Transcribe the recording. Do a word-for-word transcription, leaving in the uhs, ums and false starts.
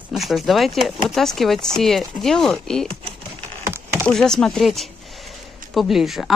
Ну что ж, давайте вытаскивать все дело и уже смотреть поближе.